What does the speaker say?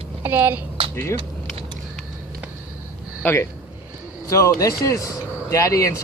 I did. Did you? Okay. So this is Daddy and